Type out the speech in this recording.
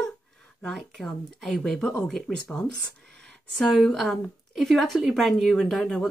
like Aweber or GetResponse. So if you're absolutely brand new and don't know what